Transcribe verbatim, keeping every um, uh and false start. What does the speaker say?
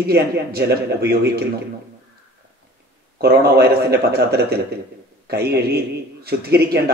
ജലം ഉപയോഗിക്കുന്നു. കൊറോണ വൈറസിന്റെ പശ്ചാത്തലത്തിൽ കൈ കഴുകി ശുദ്ധീകരിക്കേണ്ട.